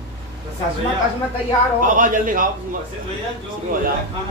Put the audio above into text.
चश्मा तैयार हो। खाओ खाओ जल्दी खाओ, भैया जो शुरू हो जाओ।